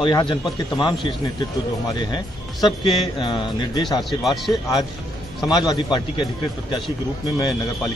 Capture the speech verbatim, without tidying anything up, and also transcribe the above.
और यहाँ जनपद के तमाम शीर्ष नेतृत्व जो हमारे हैं, सबके निर्देश आशीर्वाद से आज समाजवादी पार्टी के अधिकृत प्रत्याशी के रूप में मैं नगर पालिका।